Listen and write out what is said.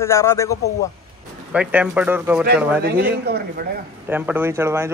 जा रहा देखो पौआ भाई, टेम्पर्ड और कवर चढ़वाए, देखिए कवर नहीं पड़ेगा, टेम्पर्ड वही चढ़वाए।